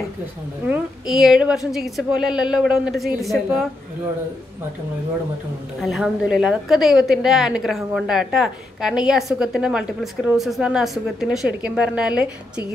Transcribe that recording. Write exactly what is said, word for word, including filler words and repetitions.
വ്യത്യാസമുണ്ട്. ഉം. ഈ ഏഴ് വർഷം ചികിത്സ പോലെ അല്ലല്ലോ ഇവിടെ വന്നിട്ട് ചികിത്സപ്പോ. ഒരുപാട് മാറ്റങ്ങൾ, ഒരുപാട് മാറ്റങ്ങളുണ്ട്. അൽഹംദുലില്ലാ, അതൊക്കെ ദൈവത്തിന്റെ അനുഗ്രഹം കൊണ്ടാട്ടാ. കാരണം ഈ അസുഖത്തിന്, മൾട്ടിപ്പിൾ സ്ക്ലറോസിസ് എന്ന് പറഞ്ഞ അസുഖത്തിന് ശരിക്കും പറഞ്ഞാൽ ചികിത്സ.